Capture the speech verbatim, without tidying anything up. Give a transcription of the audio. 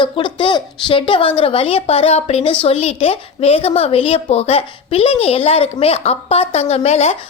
கொடுத்து ஷெட்டை வாங்குற வழியை பாரு அப்படின்னு சொல்லிட்டு வேகமாக வெளியே போக, பிள்ளைங்க எல்லாருக்குமே அப்பா தங்க மேலே.